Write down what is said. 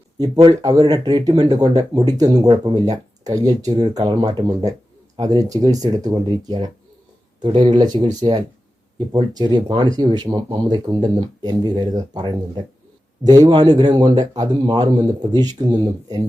ഇപ്പോൾ അവരുടെ ട്രീറ്റ്മെൻറ്റ് കൊണ്ട് മുടിക്കൊന്നും കുഴപ്പമില്ല. കയ്യിൽ ചെറിയൊരു കളർ മാറ്റമുണ്ട്. അതിന് ചികിത്സ എടുത്തുകൊണ്ടിരിക്കുകയാണ്. തുടരെയുള്ള ചികിത്സയാൽ ഇപ്പോൾ ചെറിയ മാനസിക വിഷമം മമതയ്ക്കുണ്ടെന്നും NV Haridas പറയുന്നുണ്ട്. ദൈവാനുഗ്രഹം കൊണ്ട് അതും മാറുമെന്ന് പ്രതീക്ഷിക്കുന്നെന്നും എൻ.